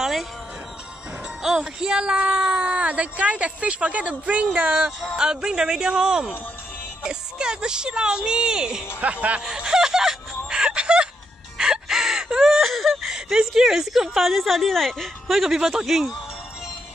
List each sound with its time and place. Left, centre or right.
0.0 s music: centre
1.4 s speech: centre
9.0 s speech: right
9.4 s a sound: centre
11.5 s wail: centre
12.4 s a sound: centre
13.1 s a sound: centre
13.6 s a woman's voice: centre
15.3 s speech: centre